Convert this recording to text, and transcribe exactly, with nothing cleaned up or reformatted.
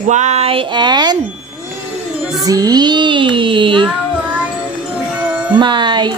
Y and Z. My.